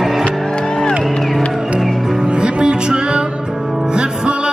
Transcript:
Hippie trail, head full.